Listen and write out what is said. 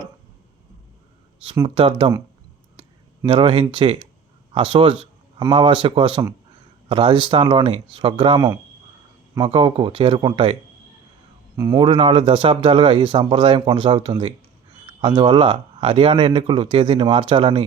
స్మృత్యర్థం నిర్వహించే అసోజ్ అమావాస్య కోసం రాజస్థాన్లోని స్వగ్రామం మకౌకు చేరుకుంటాయి. 3-4 దశాబ్దాలుగా ఈ సంప్రదాయం కొనసాగుతుంది. అందువల్ల హర్యానా ఎన్నికల తేదీని మార్చాలని.